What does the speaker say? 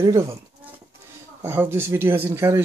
Rid of them. I hope this video has encouraged.